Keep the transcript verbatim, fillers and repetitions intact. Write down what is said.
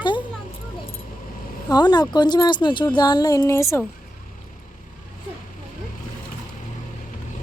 అవునా, కొంచెం వేస్తున్నావు చూడు, దానిలో ఎన్ని వేసావు.